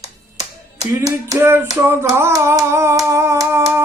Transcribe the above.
ফিরিছে সদা।